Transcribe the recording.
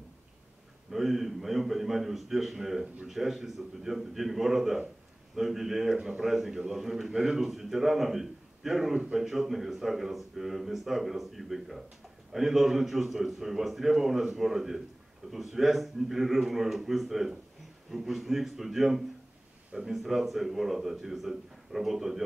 Ну и, в моём понимании, успешные учащиеся, студенты, День города, на юбилеях, на праздниках должны быть наряду с ветеранами в первых почётных местах городских ДК. Они должны чувствовать свою востребованность в городе, эту связь непрерывную выстроить выпускник, студент, администрация города через работу отдела.